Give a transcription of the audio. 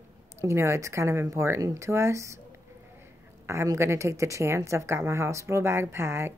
You know, it's kind of important to us. I'm going to take the chance. I've got my hospital bag packed.